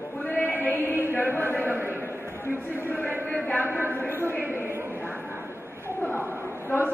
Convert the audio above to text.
오늘의 A리그 10번째 경기 60kg급 양 선수를 소개해드리겠습니다. 코코너.